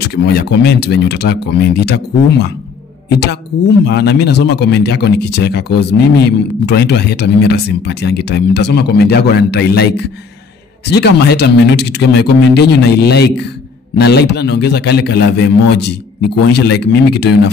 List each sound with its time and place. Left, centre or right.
0.1 s speech: left